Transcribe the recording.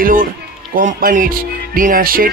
এলোর কোম্পানির dinner set.